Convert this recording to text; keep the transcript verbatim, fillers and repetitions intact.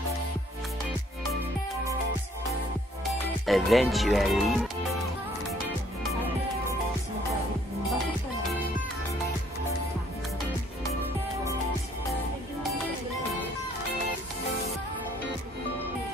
Eventually.